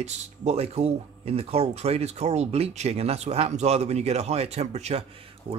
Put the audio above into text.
It's what they call in the coral trade is coral bleaching, and that's what happens either when you get a higher temperature or